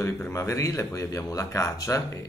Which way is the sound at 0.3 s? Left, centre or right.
Left.